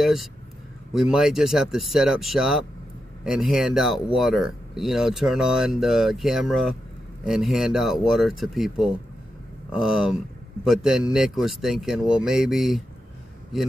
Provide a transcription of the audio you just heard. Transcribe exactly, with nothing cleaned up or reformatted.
We might just have to set up shop and hand out water. You know, turn on the camera and hand out water to people. Um, but then Nick was thinking, well, maybe, you